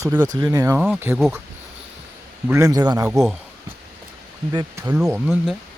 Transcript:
소리가 들리네요. 계곡 물냄새가 나고. 근데 별로 없는데?